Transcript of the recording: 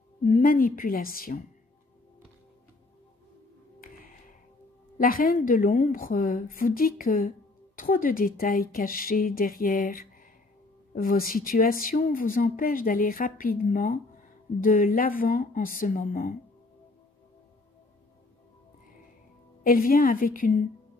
Manipulation. La reine de l'ombre vous dit que trop de détails cachés derrière vos situations vous empêchent d'aller rapidement de l'avant en ce moment. Elle vient avec une